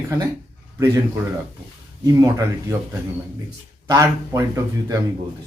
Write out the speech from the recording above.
এখানে প্রেজেন্ট করে রাখবো, immortality of the human beings, তার পয়েন্ট অফ ভিউতে আমি বলতে।